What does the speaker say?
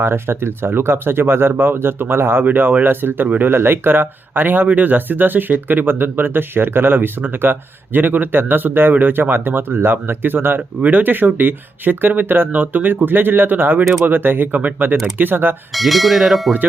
महाराष्ट्रातील चालू कापसाचे बाजारभाव. जर तुम्हाला हा व्हिडिओ आवडला असेल तर व्हिडिओला लाईक करा आणि हा व्हिडिओ जास्तीत जास्त शेतकरी बंधूंपर्यंत शेअर करायला विसरू नका, जेणेकरून त्यांना सुद्धा या व्हिडिओच्या माध्यमातून लाभ नक्कीच होणार. व्हिडिओच्या शेवटी शेतकरी मित्रांनो, तुम्ही कुठल्या जिल्ह्यातून हा व्हिडिओ बघत आहे हे कमेंटमध्ये नक्की सांगा, जेणेकरून येणाऱ्या पुढच्या.